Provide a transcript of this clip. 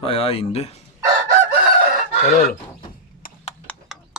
Bayağı indi. Gel oğlum.